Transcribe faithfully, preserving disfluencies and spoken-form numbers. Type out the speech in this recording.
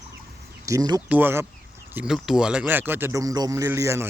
กินทุกตัวครับ กินทุกตัวแรก ๆ ก็จะดมๆเลียๆหน่อย